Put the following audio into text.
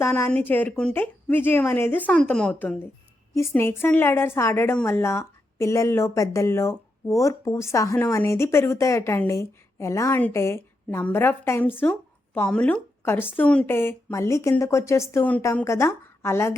స్థానాన్ని చేరుకుంటే విజయం అనేది సొంతమవుతుంది. ఈ snakes and ladders ఆడడం వల్ల పిల్లల్లో పెద్దల్లో ఓర్పు, సహనం అనేది పెరుగుతాయటండి. ఎలా అంటే number of times పాములు కరుస్తూ ఉంటే మళ్ళీ కిందకు వచ్చేస్తూ ఉంటాం కదా, అలాగే.